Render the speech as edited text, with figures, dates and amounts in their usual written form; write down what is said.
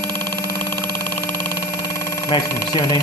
Maximum 17.